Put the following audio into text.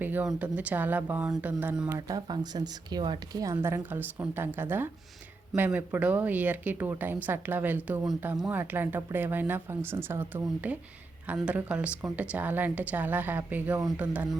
ఉంటుంది, చాలా బాగుంటుంది అన్నమాట. ఫంక్షన్స్కి వాటికి అందరం కలుసుకుంటాం కదా. మేము ఎప్పుడో ఇయర్కి 2 టైమ్స్ అట్లా వెళ్తూ ఉంటాము. అట్లాంటప్పుడు ఏవైనా ఫంక్షన్స్ అవుతూ ఉంటే అందరూ కలుసుకుంటే చాలా అంటే చాలా హ్యాపీగా ఉంటుంది.